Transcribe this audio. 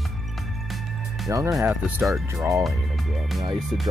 You know, I'm gonna have to start drawing again. You know, I used to draw.